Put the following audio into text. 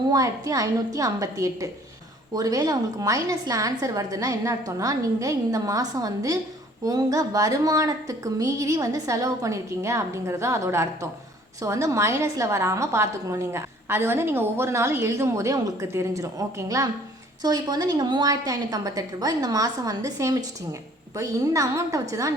3558. ஒருவேளை உங்களுக்கு மைனஸில் ஆன்சர் வருதுன்னா என்ன அர்த்தம்னா, நீங்கள் இந்த மாதம் வந்து உங்கள் வருமானத்துக்கு மீறி வந்து செலவு பண்ணியிருக்கீங்க அப்படிங்கிறது தான் அதோட அர்த்தம். ஸோ வந்து மைனஸில் வராமல் பார்த்துக்கணும் நீங்கள். அது வந்து நீங்கள் ஒவ்வொரு நாளும் எழுதும் போதே உங்களுக்கு தெரிஞ்சிடும். ஓகேங்களா? ஸோ இப்போ வந்து நீங்கள் 3558 ரூபாய் இந்த மாதம் வந்து சேமிச்சிட்டிங்க. இப்போ இந்த அமௌண்ட்டை வச்சு தான்.